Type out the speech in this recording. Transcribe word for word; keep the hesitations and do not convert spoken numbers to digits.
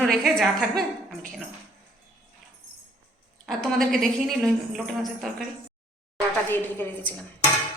রেখে যা থাকবে আমি খেয়ে নেবো। আর তোমাদেরকে দেখিয়ে নি লোটে মাছের তরকারি, ডাটা দিয়ে ঢেকে রেখেছিলাম।